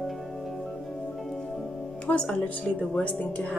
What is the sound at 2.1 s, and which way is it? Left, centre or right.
A woman's voice, left.